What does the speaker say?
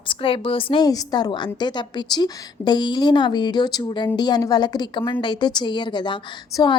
సబ్స్క్రైబర్స్నే ఇస్తారు, అంతే తప్పించి డైలీ నా వీడియో చూడండి అని వాళ్ళకి రికమెండ్ అయితే చెయ్యరు కదా. సో.